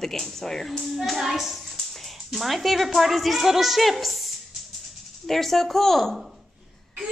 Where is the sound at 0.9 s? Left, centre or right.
Centre.